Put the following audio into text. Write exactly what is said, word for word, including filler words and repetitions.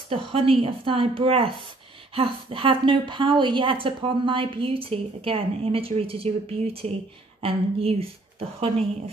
The honey of thy breath hath had no power yet upon thy beauty. Again, imagery to do with beauty and youth, the honey of